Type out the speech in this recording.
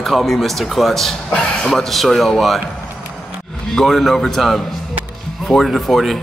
Call me Mr. Clutch. I'm about to show y'all why. Going in overtime, 40-40.